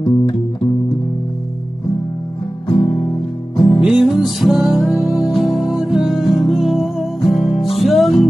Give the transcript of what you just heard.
미운 사랑아.